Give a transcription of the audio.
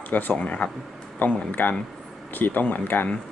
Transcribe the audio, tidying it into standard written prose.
เรือส่งเนี่ยครับต้องเหมือนกันขีดต้องเหมือนกัน